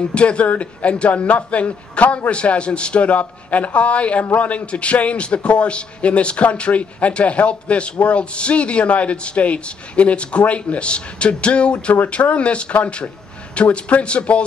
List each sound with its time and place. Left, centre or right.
0.1 s a man's voice: left